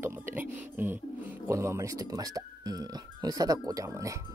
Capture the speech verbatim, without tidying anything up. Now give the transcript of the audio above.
と思ってね。うん。このままにしときました。うん。貞子ちゃんはね、